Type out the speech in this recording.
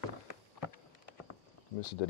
Müsste der